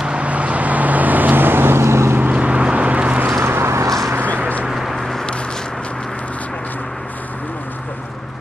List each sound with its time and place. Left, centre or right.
0.2 s vehicle: right
2.3 s vehicle: right
3.4 s vehicle: right
4.6 s a sound: centre